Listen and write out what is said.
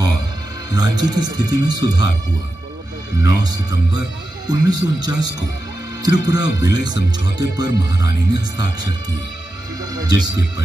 और राज्य की स्थिति में सुधार हुआ। 9 सितंबर 1949 को त्रिपुरा विलय समझौते पर महारानी ने हस्ताक्षर किए, जिसके।